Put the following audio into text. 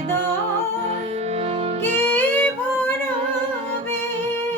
হৃদয় কে ভরাবে?